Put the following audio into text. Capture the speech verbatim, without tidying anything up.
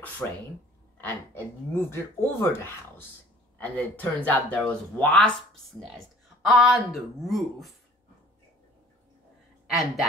Crane and it moved it over the house. And it turns out there was wasp's nest on the roof. And that.